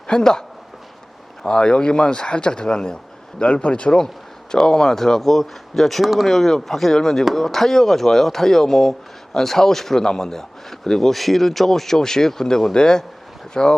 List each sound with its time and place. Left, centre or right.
0.1 s speech: centre
1.5 s speech: left